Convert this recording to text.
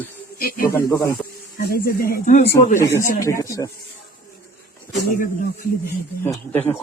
দোকান দোকান। আর এই যে দেখেন। ঠিক আছে, ঠিক আছে। এই ব্যাগটাও খুলে দেখেন। হ্যাঁ, দেখেন।